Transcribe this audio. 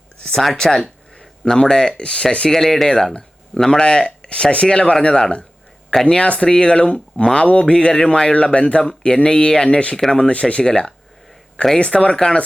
സാക്ഷാൽ നമ്മുടെ ശശികലയുടേതാണ്. നമ്മുടെ ശശികല പറഞ്ഞതാണ്, കന്യാസ്ത്രീകളും മാവോ ഭീകരരുമായുള്ള ബന്ധം NIA അന്വേഷിക്കണമെന്ന് ശശികല. ക്രൈസ്തവർക്കാണ്.